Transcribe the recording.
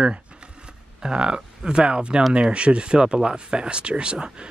Valve down there should fill up a lot faster. So